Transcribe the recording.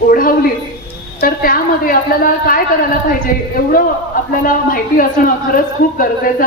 ओढावलीच तर त्यामध्ये आपल्याला काय करायला पाहिजे एवढं आपल्याला माहिती असणं खरंच खूप गरजेचं.